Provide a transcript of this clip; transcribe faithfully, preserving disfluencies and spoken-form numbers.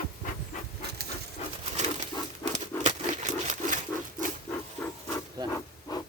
Saan?